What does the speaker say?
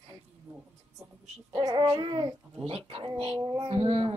Lecker, ne?